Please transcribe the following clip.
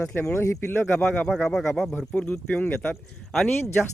असल्यामुळं ही पिल्लं गबा गबा गबा गबा भरपूर दूध पिऊन घेतात आणि जास्त.